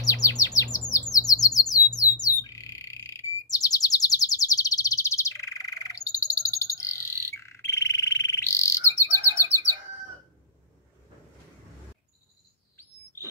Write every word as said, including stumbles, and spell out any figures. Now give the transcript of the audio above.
(no speech)